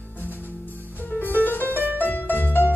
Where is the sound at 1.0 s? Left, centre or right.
Left.